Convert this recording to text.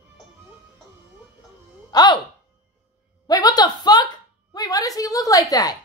Oh! Wait, what the fuck? Wait, why does he look like that?